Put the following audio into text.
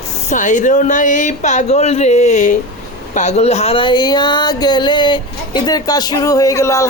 সাইরো না এই পাগল রে, পাগল হারাইয়া গেলে। এদের কাজ শুরু হয়ে গেল।